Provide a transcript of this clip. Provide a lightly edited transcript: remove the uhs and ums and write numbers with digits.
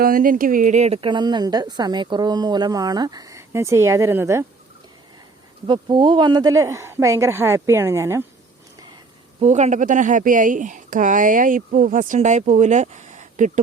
ഓരോന്നിന്റെ എനിക്ക് വീഡിയോ എടുക്കണം എന്നുണ്ട്, സമയക്കുറവ് മൂലമാണ് ഞാൻ ചെയ്യാതിരുന്നത്. അപ്പോൾ പൂ വന്നതിൽ ഭയങ്കര ഹാപ്പിയാണ് ഞാൻ. പൂ കണ്ടപ്പോൾ തന്നെ ഹാപ്പിയായി. കായ ഈ പൂ ഫസ്റ്റ് ഉണ്ടായ പൂവിൽ കിട്ടും.